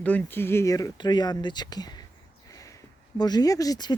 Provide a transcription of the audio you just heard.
До тієї трояндочки. Боже, як же цвіте.